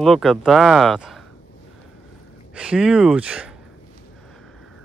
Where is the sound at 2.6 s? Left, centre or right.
Centre.